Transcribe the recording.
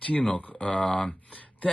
Відтінок.